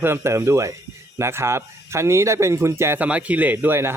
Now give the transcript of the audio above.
เพิ่มเติมด้วยนะครับ คันนี้ได้เป็นกุญแจ smart keyless ด้วยนะ